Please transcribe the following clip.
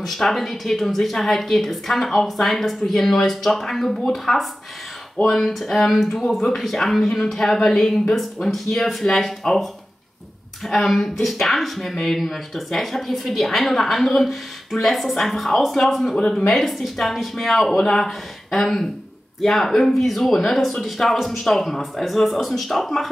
Stabilität und Sicherheit geht. Es kann auch sein, dass du hier ein neues Jobangebot hast und du wirklich am Hin und Her überlegen bist und hier vielleicht auch dich gar nicht mehr melden möchtest. Ja, ich habe hier für die einen oder anderen, du lässt es einfach auslaufen oder du meldest dich da nicht mehr oder ja, irgendwie so, ne, dass du dich da aus dem Staub machst. Also das aus dem Staub machen.